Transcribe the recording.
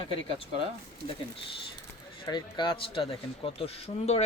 কাজ করা। দেখেন শাড়ির কাজটা দেখেন কত সুন্দর।